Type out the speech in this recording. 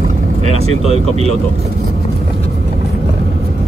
En el asiento del copiloto.